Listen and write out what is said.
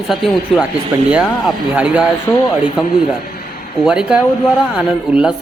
સાથે હું છું રાકેશ પંડ્યા. આપ નિહાળી રહ્યા છો અડીખમ ગુજરાત. કુંવારિકાઓ દ્વારા આનંદ ઉલ્લાસ.